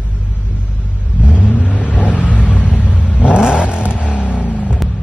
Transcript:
(no speech)